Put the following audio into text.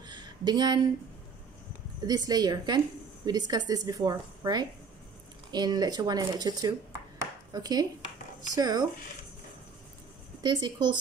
Dengan this layer, kan? We discussed this before, right? In lecture 1 and lecture 2. Okay, so this equals